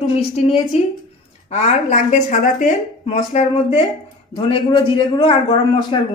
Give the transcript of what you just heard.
একটু মিষ্টি নিয়েছি, আর লাগবে সাদা তেল, মশলার মধ্যে ধনে গুঁড়ো, জিরে গুঁড়ো আর গরম মশলার গুঁড়ো।